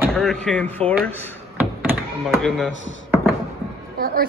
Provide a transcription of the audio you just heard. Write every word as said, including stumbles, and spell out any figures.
Hurricane force. Oh my goodness. Or, or